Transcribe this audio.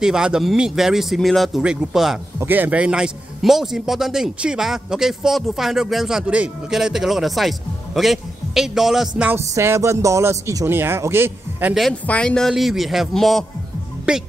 The meat very similar to red grouper, okay, and very nice. Most important thing, cheap, okay, 400 to 500 grams one today. Okay, let's take a look at the size. Okay, $8 now, $7 each only, okay. And then finally we have more big.